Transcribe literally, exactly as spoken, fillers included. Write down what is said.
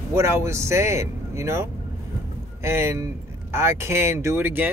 What I was saying, you know? And I can do it again.